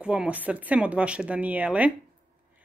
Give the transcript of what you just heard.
Kuvamo srcem od vaše Danijele.